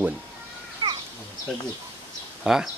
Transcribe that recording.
Ha?